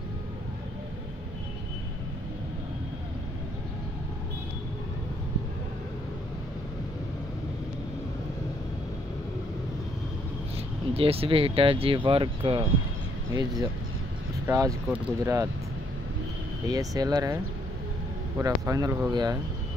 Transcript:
JCB Hitachi work is Rajkot Gujarat. ये seller है, पूरा फाइनल हो गया है।